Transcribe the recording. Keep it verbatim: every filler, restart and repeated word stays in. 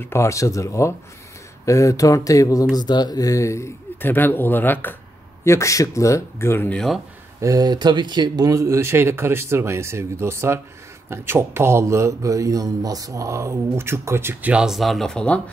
Parçadır o. E, turntable'ımız da e, temel olarak yakışıklı görünüyor. E, tabii ki bunu şeyle karıştırmayın sevgili dostlar. Yani çok pahalı, böyle inanılmaz uçuk kaçık cihazlarla falan.